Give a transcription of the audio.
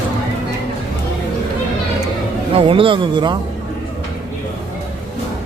நான் ஒன்று தான் தந்துடுறான்.